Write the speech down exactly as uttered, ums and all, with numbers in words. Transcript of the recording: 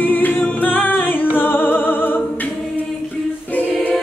My love, make you feel.